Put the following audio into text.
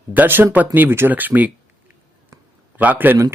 ದರ್ಶನ್ ಪತ್ನಿ ವಿಜಯಲಕ್ಷ್ಮಿ, ರಾಕ್ಲೈನ್.